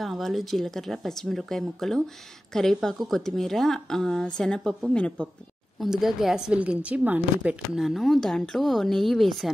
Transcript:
ఆవాలు, జీలకర్ర, పచ్చిమిరపకాయ ముక్కలు, కరివేపాకు, కొత్తిమీర, శనగపప్పు, మినపప్పు. ముందుగా గ్యాస్ వెలిగించి బాండీలు పెట్టుకున్నాను. దాంట్లో నెయ్యి వేసాను.